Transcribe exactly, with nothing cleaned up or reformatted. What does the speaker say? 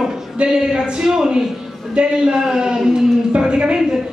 Delle relazioni, del, praticamente.